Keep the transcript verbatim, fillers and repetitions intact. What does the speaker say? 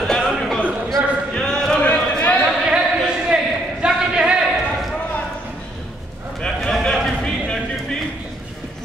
That underhook. Yeah, that underhook. Duck your head, positioning. Duck your head. Back it up, back to your feet, back to your feet.